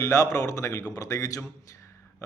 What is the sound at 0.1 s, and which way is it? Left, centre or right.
Speech, left.